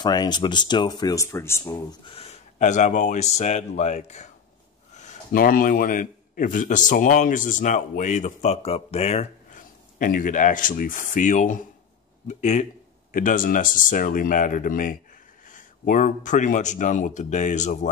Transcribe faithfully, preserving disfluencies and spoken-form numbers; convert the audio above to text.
Range, but it still feels pretty smooth. As I've always said, like, normally when it, if so long as it's not way the fuck up there and you could actually feel it, it doesn't necessarily matter to me. We're pretty much done with the days of like,